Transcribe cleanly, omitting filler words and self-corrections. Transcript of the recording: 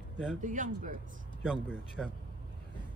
Yeah. The young birds. Young birds, yeah.